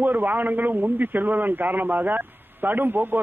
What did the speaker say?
ஒவ்வொரு வாகனங்களும் முந்தி செல்வதன் காரணமாக கடும் போக்குவரத்து.